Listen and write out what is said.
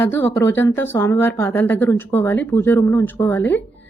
ఒక రోజంతా స్వామివారి పాదాల దగ్గర ఉంచుకోవాలి, పూజ రూమ్లో ఉంచుకోవాలి.